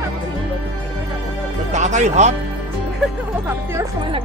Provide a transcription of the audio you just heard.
তাড়াতাড়ি ভাব। ভাবতে সময় লাগে।